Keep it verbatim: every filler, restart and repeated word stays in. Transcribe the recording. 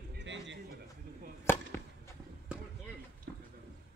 체인지.